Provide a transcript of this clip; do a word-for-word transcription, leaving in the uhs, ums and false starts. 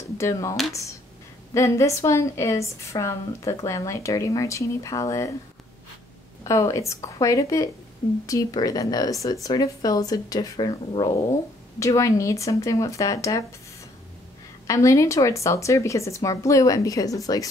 De Menthe. Then this one is from the Glamlite Dirty Martini palette. Oh, it's quite a bit deeper than those, so it sort of fills a different role. Do I need something with that depth? I'm leaning towards Seltzer because it's more blue and because it's like